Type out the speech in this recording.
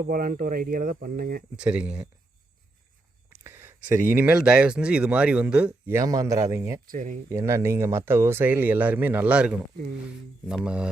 போகலான்ட்டு ஒரு ஐடியாவில் தான் பண்ணேங்க. சரிங்க. சரி, இனிமேல் தயவு செஞ்சு இது மாதிரி வந்து ஏமாந்துடாதீங்க. சரிங்க. ஏன்னா நீங்கள் மற்ற விவசாயிகள் எல்லாருமே நல்லா இருக்கணும். நம்ம.